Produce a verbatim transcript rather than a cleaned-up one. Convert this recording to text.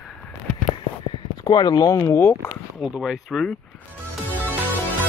It's quite a long walk all the way through.